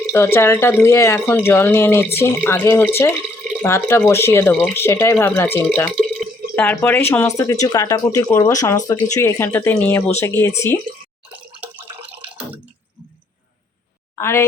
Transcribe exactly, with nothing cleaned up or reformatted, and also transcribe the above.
তো চালটা ধুয়ে এখন জল নিয়ে নিচ্ছি। আগে হচ্ছে ভাতটা বসিয়ে দেবো, সেটাই ভাবনা চিন্তা। তারপরেই সমস্ত কিছু কাটাকুটি করব, সমস্ত কিছুই এখানটাতে নিয়ে বসে গিয়েছি। আর এই।